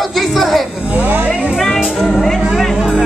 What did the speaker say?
Gates of heaven.